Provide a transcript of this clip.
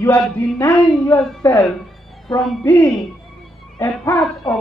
You are denying yourself from being a part of.